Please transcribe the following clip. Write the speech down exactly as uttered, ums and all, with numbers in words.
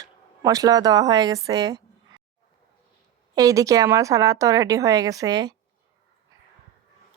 মশলা দেওয়া হয়ে গেছে। এইদিকে আমার সালাদও রেডি হয়ে গেছে।